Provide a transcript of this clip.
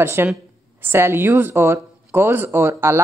Person shall use or cause or allow.